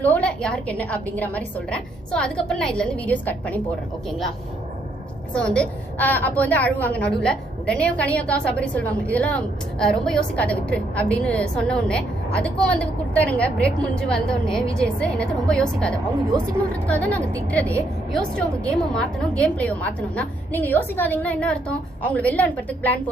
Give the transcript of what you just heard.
ஃப்ளோவில் யாருக்கு என்ன அப்படிங்கிற மாதிரி சொல்கிறேன். ஸோ அதுக்கப்புறம் நான் இதுலேருந்து வீடியோஸ் கட் பண்ணி போடுறேன், ஓகேங்களா? ஸோ வந்து அப்போ வந்து அழுவாங்க நடுவில். உடனே கனியக்கா சபரி சொல்லுவாங்க, இதெல்லாம் ரொம்ப யோசிக்காத விட்டுரு அப்படின்னு சொன்ன உடனே அதுக்கும் வந்து கொடுத்தாருங்க. பிரேக் முடிஞ்சு வந்த உடனே விஜேஸ் என்னது ரொம்ப யோசிக்காத, அவங்க யோசிக்கணுன்றதுக்காக தான் நாங்கள் திட்டுறதே. யோசிச்சு அவங்க கேமை மாற்றணும், கேம் பிளேவை மாற்றணும்னா நீங்கள் யோசிக்காதீங்கன்னா என்ன அர்த்தம்? அவங்களை வெளில அனுப்புறதுக்கு பிளான்.